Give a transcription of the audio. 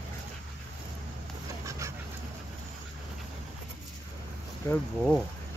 Good boy.